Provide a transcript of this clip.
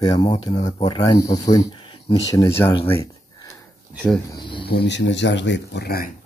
Po ja matin edhe po rrejnë, po thujnë 160. Që, po 160 po rrejnë.